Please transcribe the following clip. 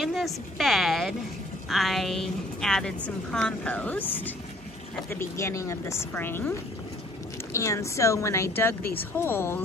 In this bed, I added some compost at the beginning of the spring. And so when I dug these holes,